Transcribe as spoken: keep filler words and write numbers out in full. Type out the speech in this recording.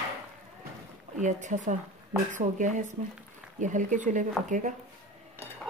ये अच्छा सा मिक्स हो गया है इसमें। ये हल्के चूल्हे पे पकेगा।